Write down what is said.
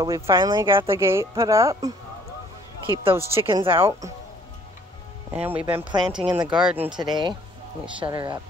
We finally got the gate put up. Keep those chickens out. And we've been planting in the garden today. Let me shut her up.